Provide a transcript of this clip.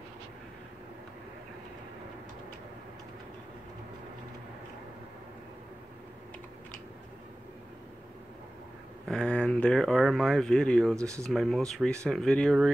And there are my videos. This is my most recent video right